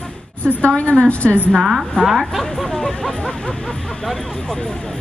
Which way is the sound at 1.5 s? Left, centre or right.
Centre.